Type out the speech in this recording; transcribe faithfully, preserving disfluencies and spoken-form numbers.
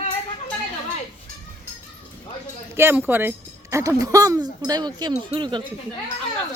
কেম করে একটা বম ফুটাইব, কেম শুরু করছে কি?